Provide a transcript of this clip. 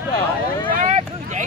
Cứ vậy.